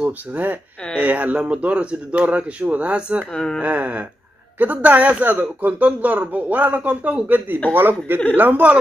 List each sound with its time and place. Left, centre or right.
0.3 s speech: right
7.2 s speech: right